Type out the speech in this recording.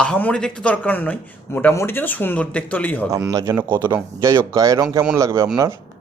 আহামরি দেখতে দরকার নয়, মোটামুটি যেন সুন্দর দেখতে হলেই হবে। আপনার জন্য কত রং, যাই হোক, গায়ের রং কেমন লাগবে আপনার?